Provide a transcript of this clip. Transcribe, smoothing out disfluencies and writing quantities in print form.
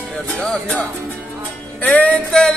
Entre.